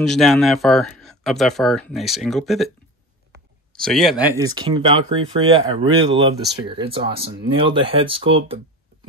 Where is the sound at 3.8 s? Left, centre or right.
Centre.